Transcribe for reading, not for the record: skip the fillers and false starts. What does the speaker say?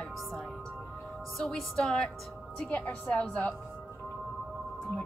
Outside. So we start to get ourselves up. We're